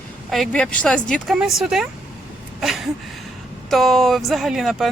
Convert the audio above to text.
А якби я пішла з дітками сюди, то взагалі, напевно.